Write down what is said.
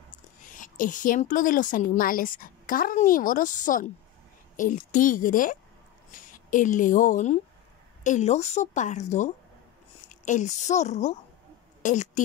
Ejemplo de los animales carnívoros son el tigre, el león, el oso pardo, el zorro, el